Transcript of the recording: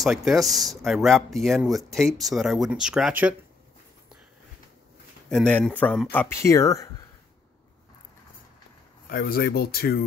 Like this, I wrapped the end with tape so that I wouldn't scratch it. And then from up here, I was able to